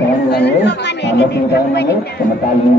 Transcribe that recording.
Nange, machine nange, kumna talung.